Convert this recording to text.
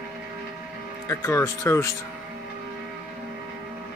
That car's toast.